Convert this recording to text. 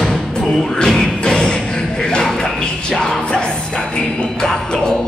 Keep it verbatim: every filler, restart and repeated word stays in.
Pulite e la camicia fresca di bucato.